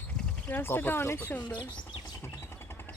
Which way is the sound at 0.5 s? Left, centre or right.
Left.